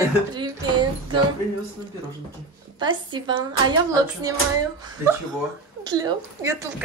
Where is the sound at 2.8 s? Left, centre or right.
Centre.